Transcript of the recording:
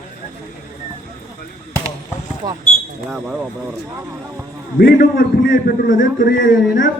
மீண்டும் ஒரு புள்ளியை பெற்றுள்ளது துறையேரி அணியினர்.